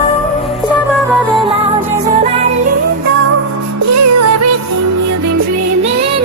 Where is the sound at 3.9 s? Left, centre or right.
Right.